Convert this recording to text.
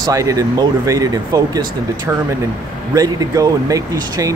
Excited and motivated and focused and determined and ready to go and make these changes.